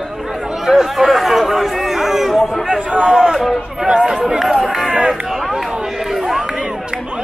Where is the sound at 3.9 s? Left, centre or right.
Right.